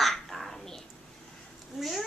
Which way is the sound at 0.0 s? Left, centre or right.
Centre.